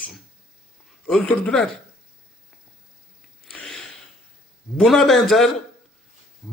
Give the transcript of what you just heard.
Öldürdüler. Buna benzer.